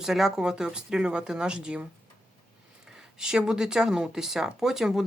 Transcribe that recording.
Залякувати, обстрілювати наш дім. Ще буде тягнутися. Потім буде.